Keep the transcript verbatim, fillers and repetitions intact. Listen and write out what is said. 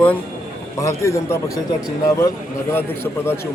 पण भारतीय जनता पक्षाच्या चिन्हावर नगराध्यक्षपदाची.